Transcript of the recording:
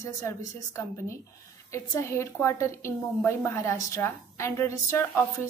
Services company. It's a headquarter in Mumbai, Maharashtra and registered office.